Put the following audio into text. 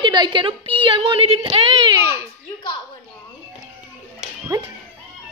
Did I get a B? I wanted an A. You got one wrong. What?